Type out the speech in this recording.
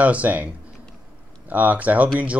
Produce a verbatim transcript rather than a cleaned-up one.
I was saying. Uh, 'cause I hope you enjoy.